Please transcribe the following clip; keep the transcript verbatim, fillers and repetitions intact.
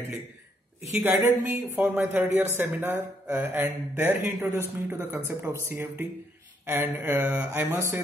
He guided me for my third year seminar, uh, and there he introduced me to the concept of C F D. And, uh, I must say